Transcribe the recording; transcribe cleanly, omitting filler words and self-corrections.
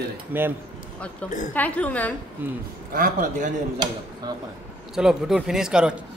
Ma'am. अच्छा, thank you, ma'am. कहाँ पर दिखाने में जाएगा, कहाँ पर? चलो, भटूर फिनिश करो।